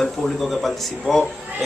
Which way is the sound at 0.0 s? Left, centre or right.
Centre.